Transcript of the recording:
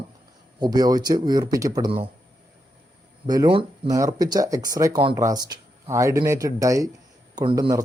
ഉപയോഗിച്ച് വീർപ്പിക്കപ്പെടുന്നു. Balloon നേർപ്പിച്ച x-ray contrast അയഡിനേറ്റഡ് dye കൊണ്ട്.